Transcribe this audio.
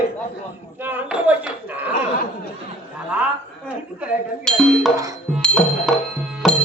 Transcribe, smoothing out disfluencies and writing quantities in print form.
நான் அங்க வச்சுட்டேனா?